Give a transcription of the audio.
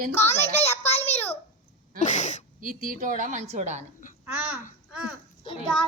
Comment లో చెప్పాలి మీరు. ఈ తీటోడా మంచోడా అని.